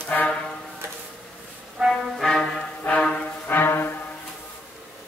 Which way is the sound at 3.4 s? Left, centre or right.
Left.